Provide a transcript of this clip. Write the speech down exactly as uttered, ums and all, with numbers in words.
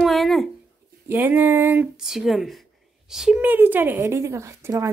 경우에는 얘는 지금 십 밀리미터짜리 엘이디가 들어간.